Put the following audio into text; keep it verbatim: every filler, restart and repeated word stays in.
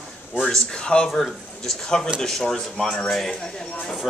We're just covered, just covered the shores of Monterey. For